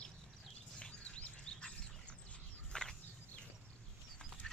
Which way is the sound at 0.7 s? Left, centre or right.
Left.